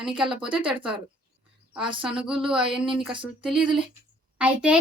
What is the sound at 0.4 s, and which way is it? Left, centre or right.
Speech, centre.